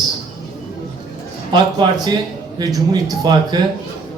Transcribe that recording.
AK Parti ve Cumhur İttifakı.